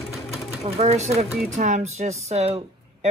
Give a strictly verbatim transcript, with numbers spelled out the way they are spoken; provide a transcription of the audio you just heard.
Reverse it a few times just so